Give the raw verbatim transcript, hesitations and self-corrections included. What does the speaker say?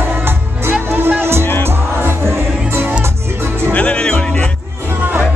Yeah. And then anyone in here.